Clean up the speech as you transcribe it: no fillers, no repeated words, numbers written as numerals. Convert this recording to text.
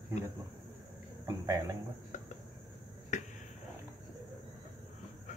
Ngeliat lo. Tempeleng gua.